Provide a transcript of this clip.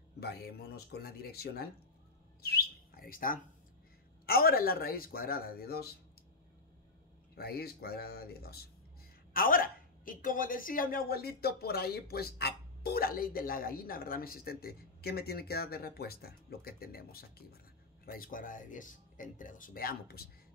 Bajémonos con la direccional. Ahí está. Ahora la raíz cuadrada de 2. Raíz cuadrada de 2. Ahora, y como decía mi abuelito por ahí, pues a pura ley de la gallina, ¿verdad, mi asistente? ¿Qué me tiene que dar de respuesta? Lo que tenemos aquí, ¿verdad? Raíz cuadrada de 10 entre 2. Veamos, pues.